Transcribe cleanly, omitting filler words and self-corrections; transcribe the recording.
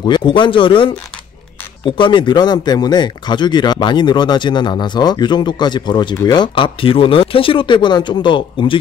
고관절은 옷감이 늘어남 때문에 가죽이라 많이 늘어나지는 않아서 이 정도까지 벌어지고요. 앞 뒤로는 켄시로 때보다는 좀 더 움직이.